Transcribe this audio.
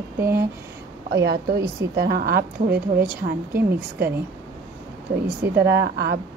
सकते हैं, या तो इसी तरह आप थोड़े थोड़े छान के मिक्स करें। तो इसी तरह आप।